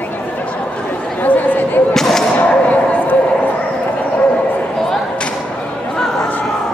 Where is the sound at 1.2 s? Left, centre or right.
Left.